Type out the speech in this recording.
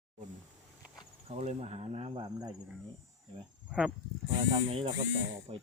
เขาเลยมาหาน้ำว่ามันได้อยู่ตรงนี้เห็นไหม ครับ พอเราทำอย่างนี้เราก็ต่อออกไป